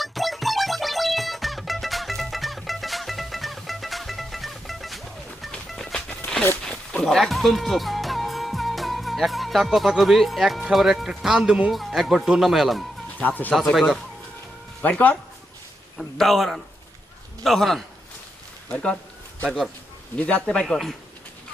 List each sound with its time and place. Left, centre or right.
0.0 s music: centre
6.7 s speech: centre
11.7 s speech: centre
13.1 s speech: left
14.8 s speech: centre
16.0 s speech: centre
18.7 s speech: centre
19.5 s speech: centre
20.1 s speech: centre